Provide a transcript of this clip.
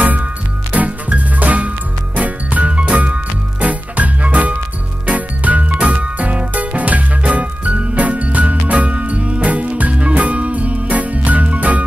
(no speech)